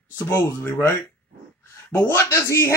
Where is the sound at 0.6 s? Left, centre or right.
Left.